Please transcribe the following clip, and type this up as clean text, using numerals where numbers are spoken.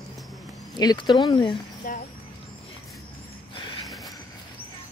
Электронные? Да.